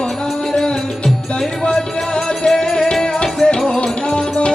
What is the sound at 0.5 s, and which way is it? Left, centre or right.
Music, centre.